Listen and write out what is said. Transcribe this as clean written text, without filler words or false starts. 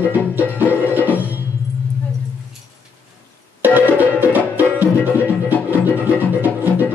(no speech)